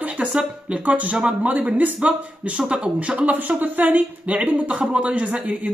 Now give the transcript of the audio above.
تحتسب للكوتش جمال بلماضي بالنسبة للشوط الأول. إن شاء الله في الشوط الثاني لاعبي المنتخب الوطني الجزائري.